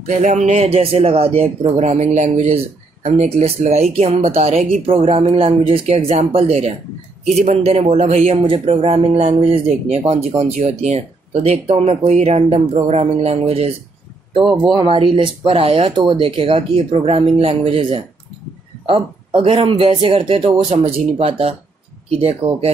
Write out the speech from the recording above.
पहले हमने जैसे लगा दिया एक प्रोग्रामिंग लैंग्वेजेस, हमने एक लिस्ट लगाई कि हम बता रहे हैं कि प्रोग्रामिंग लैंग्वेजेस के एग्जाम्पल दे रहे हैं। किसी बंदे ने बोला भैया मुझे प्रोग्रामिंग लैंग्वेजेस देखनी है, कौन सी कौन सी होती हैं, तो देखता हूँ मैं कोई random programming languages, तो वो हमारी लिस्ट पर आया तो वो देखेगा कि ये प्रोग्रामिंग लैंग्वेजेस हैं। अब अगर हम वैसे करते तो वो समझ ही नहीं पाता कि देखो।